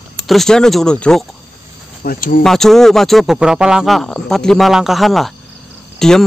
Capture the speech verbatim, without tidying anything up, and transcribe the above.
Terus dia nunjuk-nunjuk. Maju. Maju, maju beberapa langkah, empat lima langkahan lah. Diam.